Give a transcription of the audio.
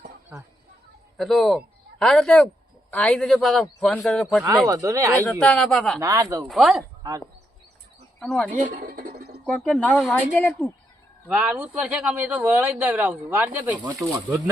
હા. એ તો હારે તે આવી જજો પાછા, ફોન કર્યો તો ફટ લઈને. હા, વાંધો નહીં, આવી જતા ના પાછા. ના જવું. હોય. હારું. અને આની કોઈ કે ના વાળી દે લે તું. વારવું જ પડશે કે અમે તો વળ જ દવરાવું છું. વાર દે ભાઈ. હવે તો વાંધો જ.